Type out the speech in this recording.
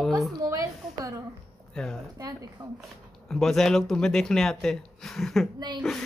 Focus mobile को करो। क्या दिखाऊं? बहुत सारे लोग तुम्हें देखने आते हैं। नहीं।